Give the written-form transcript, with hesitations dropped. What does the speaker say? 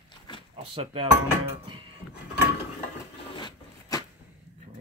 I'll set that on there.